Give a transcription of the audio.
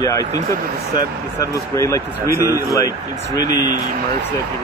Yeah, I think that the set was great. Like it's really immersive.